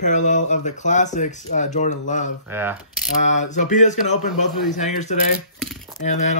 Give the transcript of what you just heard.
Parallel of the classics, Jordan Love. Yeah. So Peter's going to open both of these hangers today, and then